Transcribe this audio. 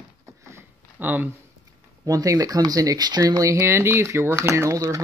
One thing that comes in extremely handy if you're working in older